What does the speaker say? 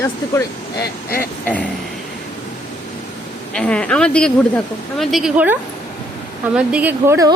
আস্তে করে। হ্যাঁ, আমার দিকে ঘুরে থাকো, আমার দিকে ঘোরো, আমার দিকে ঘোরো।